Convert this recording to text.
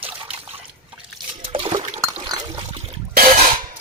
(no speech)